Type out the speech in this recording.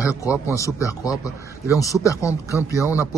Recopa, uma Supercopa. Ele é um super campeão na